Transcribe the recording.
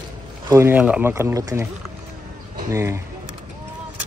Oh, ini yang nggak makan ulet ini. Nih.